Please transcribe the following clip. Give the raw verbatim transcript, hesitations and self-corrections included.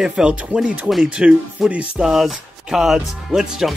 F L twenty twenty-two Footy Stars cards. Let's jump.